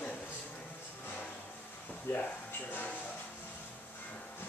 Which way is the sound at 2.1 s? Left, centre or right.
Left.